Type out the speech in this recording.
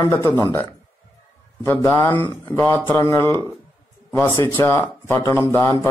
കണ്ടെത്തുന്നുണ്ട്. ഇപ്പൊ ദാൻ ഗോത്രങ്ങൾ വസിച്ച പട്ടണം ദാൻ.